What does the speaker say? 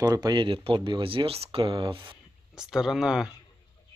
Который поедет под Белозерск. Сторона.